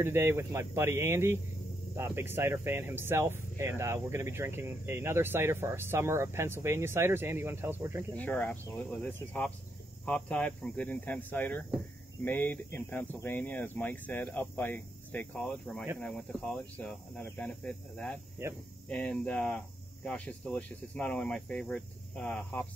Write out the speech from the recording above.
Today with my buddy Andy, big cider fan himself, and we're going to be drinking another cider for our summer of Pennsylvania ciders. Andy, you want to tell us what we're drinking? Sure, absolutely. This is Hoptide from Good Intent Cider, made in Pennsylvania, as Mike said, up by State College, where Mike and I went to college, so another benefit of that. Yep. And gosh, it's delicious. It's not only my favorite hop